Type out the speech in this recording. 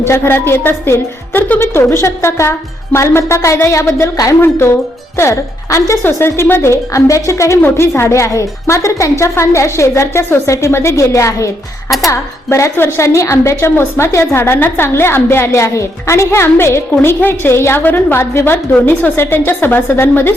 तुमच्या घरात येत असतील तर तुम्ही तोडू शकता का? मालमत्ता कायदा याबद्दल काय म्हणतो? तर आमच्या सोसायटीमध्ये आंब्याची काही मोठी झाडे आहेत, मात्र त्यांच्या फांद्या शेजारच्या सोसायटीमध्ये गेल्या आहेत. आता बऱ्याच वर्षांनी आंब्याच्या मोसमात या झाडांना चांगले आंबे आले आहेत आणि हे आंबे कुणी घ्यायचे यावरून वादविवाद दोन्ही सोसायट्यांच्या सभासदांमध्ये.